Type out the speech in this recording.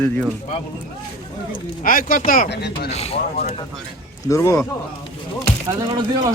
আয় কত? ধরবো।